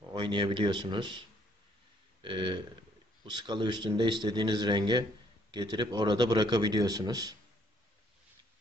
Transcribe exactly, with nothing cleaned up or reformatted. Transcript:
Oynayabiliyorsunuz. Ee, bu skala üstünde istediğiniz renge getirip orada bırakabiliyorsunuz.